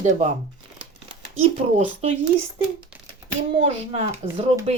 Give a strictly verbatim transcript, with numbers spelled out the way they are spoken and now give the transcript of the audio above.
Вам і просто їсти, і можна зробити.